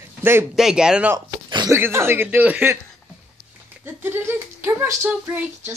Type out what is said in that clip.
They got it up. Look at this nigga do it. Commercial break. Just.